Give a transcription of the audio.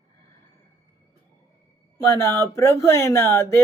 మన ప్రభు అయిన.